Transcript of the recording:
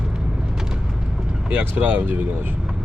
Jak sprawa będzie wyglądać.